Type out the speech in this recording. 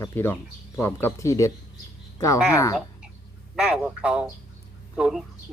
ครับพี่น้องพร้อมกับที่เด็ด 95 เล่ากับเขา0